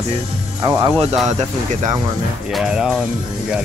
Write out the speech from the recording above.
Dude. I would definitely get that one, man. Yeah, that one you got.